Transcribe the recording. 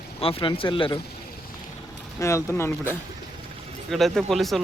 మా ఫ్రెండ్స్ వెళ్ళారు, నేను వెళ్తున్నాను ఇప్పుడే. ఇక్కడైతే పోలీసు వాళ్ళు.